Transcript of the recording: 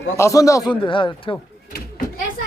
असून दे, असून दे. हा, ठेव.